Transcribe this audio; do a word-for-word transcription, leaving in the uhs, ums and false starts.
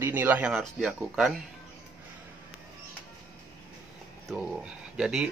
Inilah yang harus dilakukan. Tuh. Jadi.